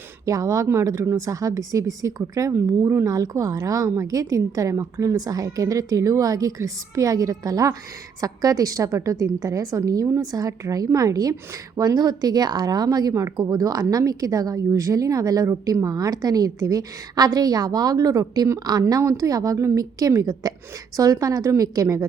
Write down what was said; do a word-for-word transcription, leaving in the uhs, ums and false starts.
ಯಾವಾಗ ಮಾಡಿದ್ರೂ ಸಹ ಬಿಸಿ ಬಿಸಿ ಕೊಟ್ಟರೆ ಒಂದು ಮೂರು ನಾಲ್ಕು ಆರಾಮಾಗಿ ತಿಂತಾರೆ ಮಕ್ಕಳು ಸಹ. ಯಾಕೆಂದರೆ ತೆಳುವಾಗಿ ಕ್ರಿಸ್ಪಿಯಾಗಿರುತ್ತಲ್ಲ, ಸಖತ್ ಇಷ್ಟಪಟ್ಟು ತಿಂತಾರೆ. ಸೊ ನೀವು ಸಹ ಟ್ರೈ ಮಾಡಿ, ಒಂದು ಹೊತ್ತಿಗೆ ಆರಾಮಾಗಿ ಮಾಡ್ಕೋಬೋದು. ಅನ್ನ ಮಿಕ್ಕಿದಾಗ ಯೂಶ್ವಲಿ ನಾವೆಲ್ಲ ರೊಟ್ಟಿ ಮಾಡ್ತಾನೆ ಇರ್ತೀವಿ, ಆದರೆ ಯಾವಾಗಲೂ ರೊಟ್ಟಿ ಅನ್ನ ಅಂತೂ ಯಾವಾಗಲೂ ಮಿಕ್ಕೇ ಮಿಗುತ್ತೆ, ಸ್ವಲ್ಪನಾದರೂ ಮಿಕ್ಕೇ ಮಿಗುತ್ತೆ.